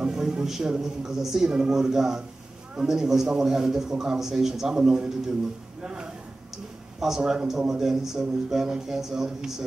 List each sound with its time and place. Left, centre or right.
0.0 s a man's voice: centre